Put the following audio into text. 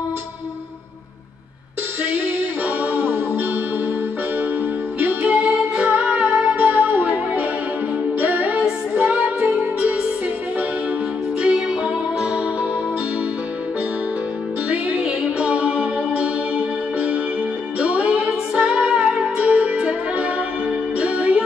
Dream on. You can hide away. There is nothing to say. Dream on, dream on. Though it's hard to tell, do you